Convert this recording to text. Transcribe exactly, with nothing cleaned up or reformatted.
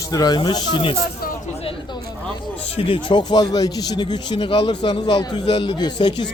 Liraymış şini. altı yüz elli de olabilir. Şini çok fazla, iki şinik üç şinik alırsanız altı yüz elli diyor. sekiz.